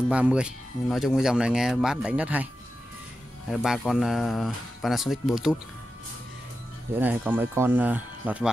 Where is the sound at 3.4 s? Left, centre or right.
Centre.